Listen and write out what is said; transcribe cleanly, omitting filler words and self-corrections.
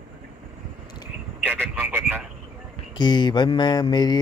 क्या कंफर्म करना है? कि भाई मैं मेरी।